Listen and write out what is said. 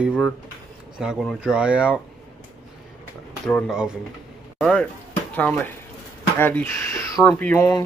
It's not going to dry out. Throw it in the oven. Alright, time to add these shrimpy on.